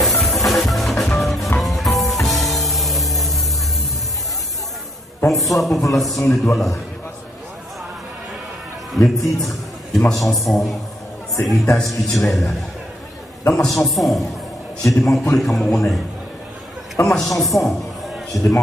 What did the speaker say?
Bonsoir population de Douala. Le titre de ma chanson, c'est Héritage culturel. Dans ma chanson, je demande pour les Camerounais. Dans ma chanson, je demande.